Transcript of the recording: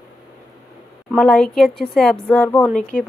मलाई के अच्छे से एब्जॉर्ब होने के।